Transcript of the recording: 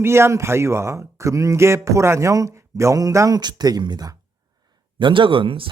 신비한 바위와 금계포란형 명당주택입니다. 면적은